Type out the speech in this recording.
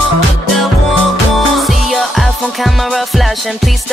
See your iPhone camera flashing. Please.